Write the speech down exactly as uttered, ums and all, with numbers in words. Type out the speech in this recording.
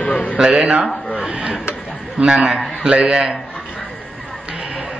លើឯណោះ ហ្នឹងហើយ លើឯ។